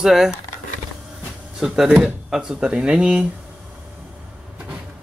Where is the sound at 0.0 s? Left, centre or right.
Centre.